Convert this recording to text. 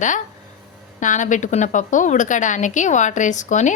నానబెట్టుకున్న పప్పు ఉడకడానికి వాటర్ వేసుకొని.